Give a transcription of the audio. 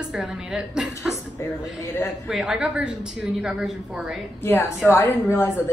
Just barely made it. Just barely made it. Wait, I got version 2 and you got version 4, right? Yeah, so I didn't realize that.